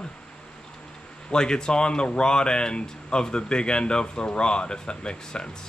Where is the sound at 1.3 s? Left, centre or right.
Left.